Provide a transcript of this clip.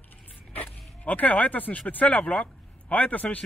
Okay, heute ist ein spezieller Vlog. Heute ist nämlich die